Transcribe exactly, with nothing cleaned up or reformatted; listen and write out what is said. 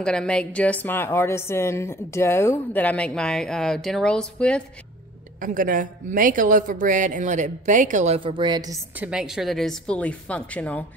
I'm gonna make just my artisan dough that I make my uh, dinner rolls with. I'm gonna make a loaf of bread and let it bake a loaf of bread to, to make sure that it is fully functional.